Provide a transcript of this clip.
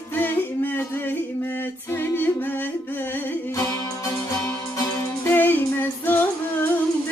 Değme değme tenime değme. Değme zalim.